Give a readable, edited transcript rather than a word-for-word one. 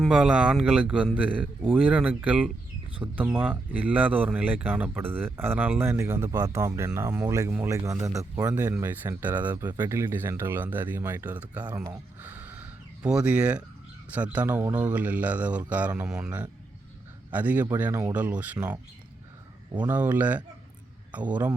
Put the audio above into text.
பெரும்பாலும் ஆண்களுக்கு வந்து உயிரணுக்கள் சுத்தமாக இல்லாத ஒரு நிலை காணப்படுது. அதனால தான் இன்றைக்கி வந்து பார்த்தோம் அப்படின்னா மூளைக்கு மூளைக்கு வந்து அந்த குழந்தையின்மை சென்டர், அதாவது இப்போ ஃபெர்டிலிட்டி சென்டர்கள் வந்து அதிகமாகிட்டு வர்றதுக்கு காரணம் போதிய சத்தான உணவுகள் இல்லாத ஒரு காரணம் ஒன்று, அதிகப்படியான உடல் உஷ்ணம், உணவில் உரம்.